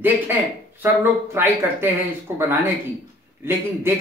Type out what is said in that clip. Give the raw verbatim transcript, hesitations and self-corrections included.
देखें, सब लोग ट्राई करते हैं इसको बनाने की, लेकिन देखें।